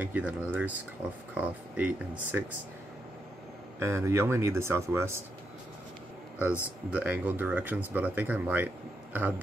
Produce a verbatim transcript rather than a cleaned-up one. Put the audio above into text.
Than others, cough, cough, eight and six. And you only need the southwest as the angle directions, but I think I might add